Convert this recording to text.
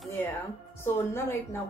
Yeah. So nna right now.